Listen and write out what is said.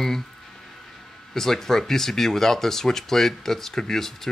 It's like for a PCB without the switch plate, that could be useful too.